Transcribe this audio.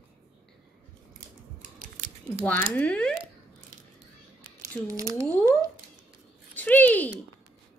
1, 2, 3.